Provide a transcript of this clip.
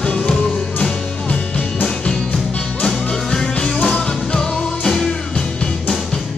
Really wanna know you.